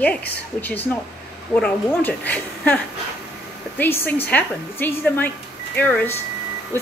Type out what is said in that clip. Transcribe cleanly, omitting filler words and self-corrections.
which is not what I wanted. But these things happen. It's easy to make errors with